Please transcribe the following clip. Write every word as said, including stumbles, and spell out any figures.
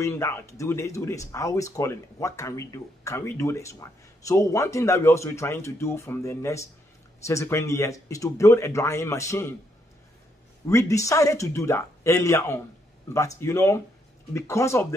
Down, do this, do this. I always call it, what can we do? Can we do this one? So one thing that we're also trying to do from the next subsequent years is to build a drying machine. We decided to do that earlier on, but you know, because of the